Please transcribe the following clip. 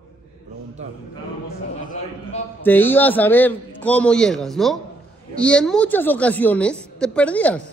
Preguntar. Te ibas a ver cómo llegas, ¿no? Y en muchas ocasiones te perdías.